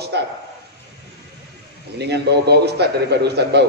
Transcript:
Ustad. Mendingan bau-bau ustad daripada ustad bau.